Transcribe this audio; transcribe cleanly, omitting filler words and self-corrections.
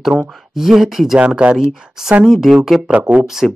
मित्रों, यह थी जानकारी शनि देव के प्रकोप से।